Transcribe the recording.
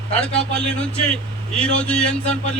తడకపల్లి నుంచి ఈరోజు ఎన్సన్పల్లి.